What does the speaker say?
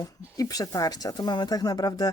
I przetarcia. To mamy tak naprawdę.